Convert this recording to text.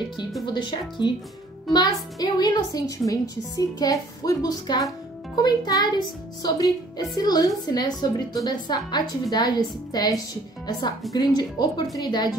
Equipe, eu vou deixar aqui. Mas eu inocentemente sequer fui buscar comentários sobre esse lance, né? Sobre toda essa atividade, esse teste, essa grande oportunidade.